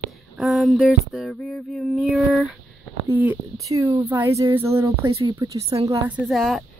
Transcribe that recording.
There's the rear view mirror, the two visors, a little place where you put your sunglasses at.